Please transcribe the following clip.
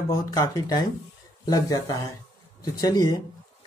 बहुत काफ़ी टाइम लग जाता है। तो चलिए।